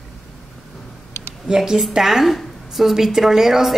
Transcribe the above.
Y aquí están sus vitroleros.